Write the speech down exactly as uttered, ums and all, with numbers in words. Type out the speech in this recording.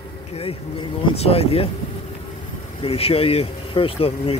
Okay, we're gonna go inside here. I'm gonna show you, first off, I'm gonna